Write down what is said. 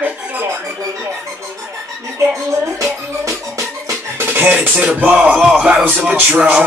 You getting loose? Headed to the bar, bottles of Patron.